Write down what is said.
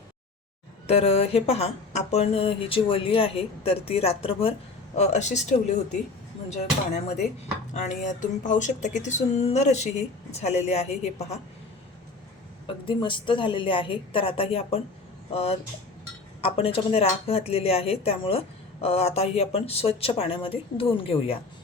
तर हे पहा, आपण ही जी वली आहे तर ती रात्रभर अशीच ठेवली होती म्हणजे पाण्यामध्ये, आणि तुम्ही पाहू शकता किती सुंदर अशी ही झालेली आहे. हे पहा, अगदी मस्त झालेली आहे. तर आता ही आपण याच्यामध्ये राख घातलेली आहे, त्यामुळं आता ही आपण स्वच्छ पाण्यामध्ये धुवून घेऊया.